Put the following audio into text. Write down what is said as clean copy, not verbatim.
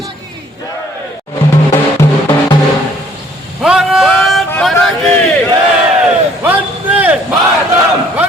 ભારત માતા કી વંદે માતરમ.